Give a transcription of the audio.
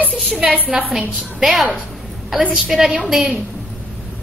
Se estivesse na frente delas, elas esperariam dele.